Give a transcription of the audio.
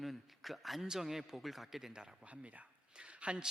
그 안정의 복을 갖게 된다라고 합니다. 한